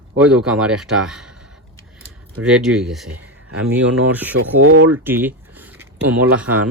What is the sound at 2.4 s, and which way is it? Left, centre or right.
Speech, centre.